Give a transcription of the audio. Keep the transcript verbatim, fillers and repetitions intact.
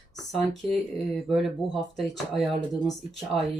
Sanki böyle bu hafta içi ayarladığınız iki ayrı